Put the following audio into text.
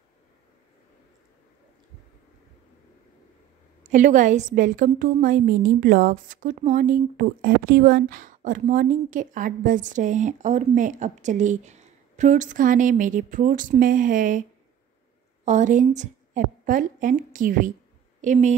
Hello guys, welcome to my mini blogs. Good morning to everyone. और morning के 8 बज रहे हैं और मैं अब चली फ्रूट्स खाने। मेरे फ्रूट्स में है orange, Apple and kiwi. ये मैं।